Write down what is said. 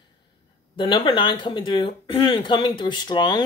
The number 9 coming through strong.